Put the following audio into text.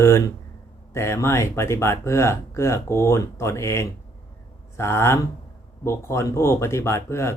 ่น แต่ไม่ปฏิบัติเพื่อเกื้อกูลตนเอง 3. บุคคลผู้ปฏิบัติเพื่อ